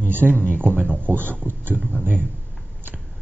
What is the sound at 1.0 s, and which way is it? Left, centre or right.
Speech, right.